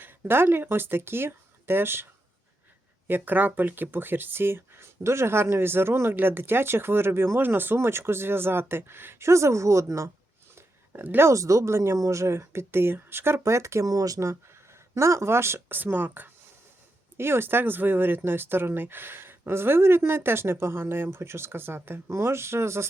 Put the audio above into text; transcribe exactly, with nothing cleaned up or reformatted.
Далі ось такі теж, як крапельки, пухирці. Дуже гарний візерунок для дитячих виробів, можна сумочку зв'язати, що завгодно. Для оздоблення може піти, шкарпетки можна, на ваш смак. І ось так з виворітної сторони. З виворітної теж непогано, я вам хочу сказати. Може.